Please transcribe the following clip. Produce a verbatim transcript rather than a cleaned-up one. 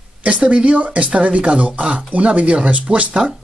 Este vídeo está dedicado a una videorespuesta.